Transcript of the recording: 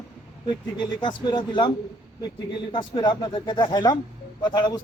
Practically কাজ করে দিলাম, প্র্যাকটিক্যালি কাজ করে আপনাদেরকে দেখাইলাম। কথাটা।